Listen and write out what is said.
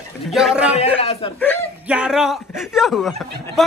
Gyara. Gyara. Yawa.